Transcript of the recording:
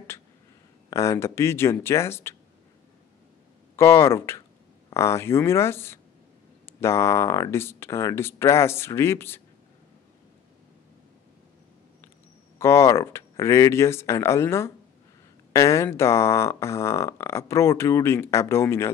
And the pigeon chest, curved humerus, the distressed ribs, curved radius and ulna, and the protruding abdominal.